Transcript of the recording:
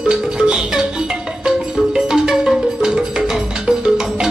(no speech)